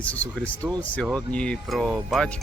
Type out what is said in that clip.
Ісусу Христу! Сьогодні про батька.